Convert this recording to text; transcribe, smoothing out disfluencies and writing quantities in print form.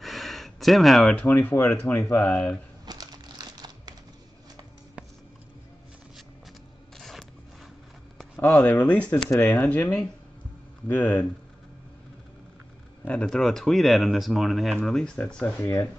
Tim Howard, 24 out of 25. Oh, they released it today, huh, Jimmy? Good. I had to throw a tweet at him this morning. They hadn't released that sucker yet.